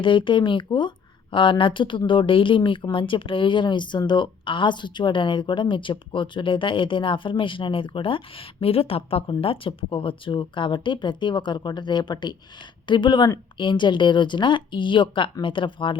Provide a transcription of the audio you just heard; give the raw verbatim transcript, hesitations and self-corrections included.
ఏదైతే మీకు నచ్చుతుందో, డైలీ మీకు మంచి ప్రయోజనం ఇస్తుందో ఆ స్విచ్ వర్డ్ అనేది కూడా మీరు చెప్పుకోవచ్చు. లేదా ఏదైనా అఫర్మేషన్ అనేది కూడా మీరు తప్పకుండా చెప్పుకోవచ్చు. కాబట్టి ప్రతి ఒక్కరు కూడా రేపటి triple one Angel day రోజున ఈ యొక్క మెథడ్ ఫాలో.